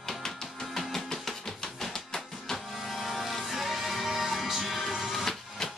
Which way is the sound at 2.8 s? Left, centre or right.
Centre.